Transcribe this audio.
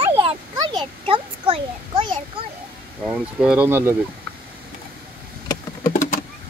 Town സ്ക്വയറോ നല്ലത്.